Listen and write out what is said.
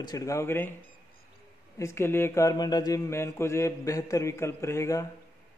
छिड़काव करें। इसके लिए कार्बेंडाजिम मैनकोजेब बेहतर विकल्प रहेगा।